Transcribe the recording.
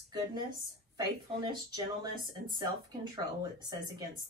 Goodness, faithfulness, gentleness, and self-control. It says against